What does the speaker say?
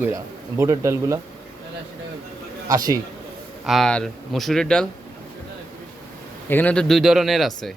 বুটের ডালগুলো 80। আর মসুরের ডাল এখানে তো দুই ধরনের আছে।